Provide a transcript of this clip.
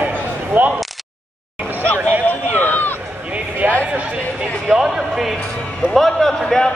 You want to see your hands in the air. You need to be out of your seat. You need to be on your feet. The lug nuts are down.